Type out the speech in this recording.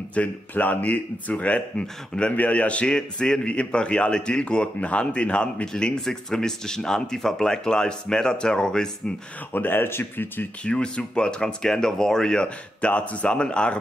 Den Planeten zu retten. Und wenn wir ja sehen, wie imperiale Dillgurken Hand in Hand mit linksextremistischen Antifa Black Lives Matter Terroristen und LGBTQ Super Transgender Warrior da zusammenarbeiten,